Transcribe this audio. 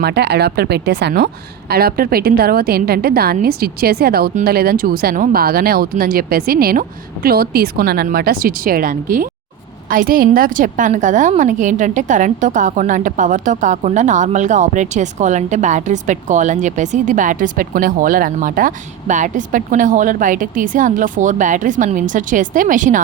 అనమాట. అడాప్టర్ పెట్టేశాను. అడాప్టర్ పెట్టిన తర్వాత ఏంటంటే దాన్ని స్టిచ్ చేసి అది అవుతుందా లేదని చూశాను. బాగానే అవుతుందని చెప్పేసి నేను క్లోత్ తీసుకున్నాను అనమాట స్టిచ్ చేయడానికి. అయితే ఇందాక చెప్పాను కదా, మనకి ఏంటంటే కరెంట్తో కాకుండా అంటే పవర్తో కాకుండా నార్మల్గా ఆపరేట్ చేసుకోవాలంటే బ్యాటరీస్ పెట్టుకోవాలని చెప్పేసి ఇది బ్యాటరీస్ పెట్టుకునే హోలర్ అనమాట. బ్యాటరీస్ పెట్టుకునే హోలర్ బయటకు తీసి అందులో 4 బ్యాటరీస్ మనం ఇన్సర్ట్ చేస్తే మెషిన్.